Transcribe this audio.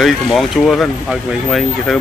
ហើយកំងជួរសិនឲ្យក្មេងៗគេធ្វើ។